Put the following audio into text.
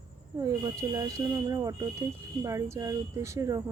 তো এবার চলে আসলাম আমরা অটোতে বাড়ি যাওয়ার উদ্দেশ্যে রওনা।